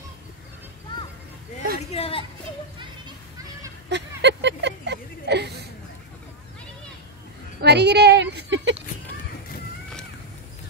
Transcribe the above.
வருகிறேன்.